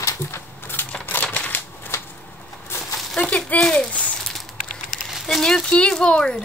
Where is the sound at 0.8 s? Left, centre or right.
Left.